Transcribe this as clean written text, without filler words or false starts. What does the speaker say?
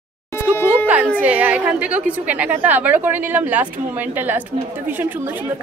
খুব কাঁদছে। এখান থেকেও কিছু কেনাকাটা আবারও করে নিলাম লাস্ট মুমেন্টে। লাস্ট মুহূর্তে ভীষণ সুন্দর সুন্দর।